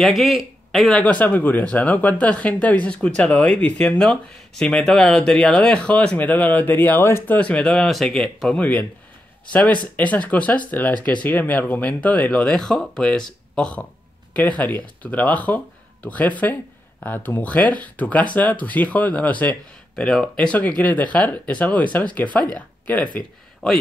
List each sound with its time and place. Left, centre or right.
0.0 s speech: centre
0.9 s speech: centre
7.3 s speech: centre
8.5 s speech: centre
20.0 s speech: centre
20.5 s speech: centre
23.6 s a man's voice: centre